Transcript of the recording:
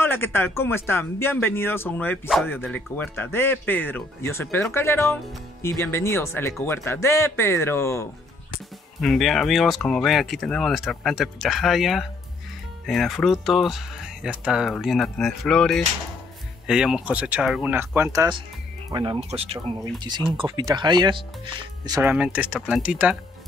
Hola, ¿qué tal? ¿Cómo están? Bienvenidos a un nuevo episodio de la Ecohuerta de Pedro. Yo soy Pedro Calderón y bienvenidos a la Ecohuerta de Pedro. Bien amigos, como ven aquí tenemos nuestra planta de pitahaya. Tiene frutos, ya está volviendo a tener flores. Ya hemos cosechado algunas cuantas. Bueno, hemos cosechado como 25 pitahayas de solamente esta plantita.